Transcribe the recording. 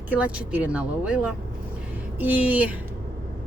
Кіла 4 наловила. І.